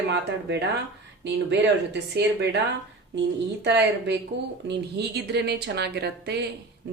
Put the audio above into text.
ಮಾತಾಡಬೇಡ, ನೀನು ಬೇರೆಯವ್ರ ಜೊತೆ ಸೇರಬೇಡ, ನೀನು ಈ ಥರ ಇರಬೇಕು, ನೀನು ಹೀಗಿದ್ರೇ ಚೆನ್ನಾಗಿರತ್ತೆ.